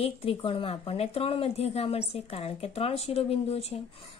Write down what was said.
એક ત્રિકોણમાં આપણને ત્રણ મધ્યગા મળશે, કારણ કે ત્રણ શિરોબિંદુઓ છે.